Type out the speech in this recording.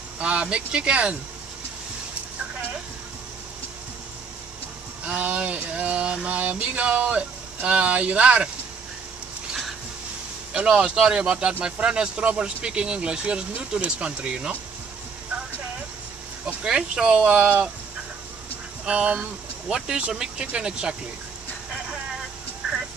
McChicken. Okay. My amigo, ayudar. Hello, sorry about that. My friend has trouble speaking English. He is new to this country, you know. Okay. Okay, so, what is a McChicken exactly? It has